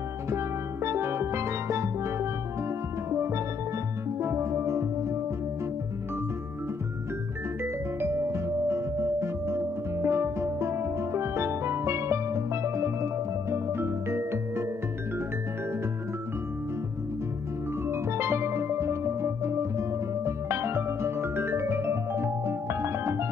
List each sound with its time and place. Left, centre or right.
0.8 s music: right
8.0 s music: right
17.8 s music: right